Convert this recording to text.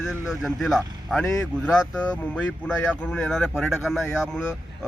जनतेला आणि गुजरात, मुंबई, पुणा याकडून येणाऱ्या पर्यटकांना यामुळं.